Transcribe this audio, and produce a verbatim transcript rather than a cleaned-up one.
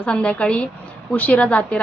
संध्याकाळी उशिरा जाते.